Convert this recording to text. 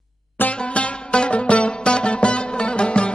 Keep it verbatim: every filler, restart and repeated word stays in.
(no speech)